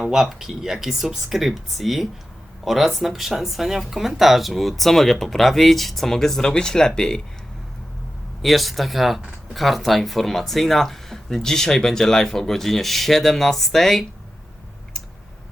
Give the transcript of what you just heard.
Łapki, jak i subskrypcji oraz napisania w komentarzu, co mogę poprawić, co mogę zrobić lepiej. I jeszcze taka karta informacyjna. Dzisiaj będzie live o godzinie 17.